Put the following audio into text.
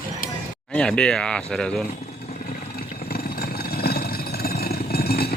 અહીંયા બે આ સરે જો ને.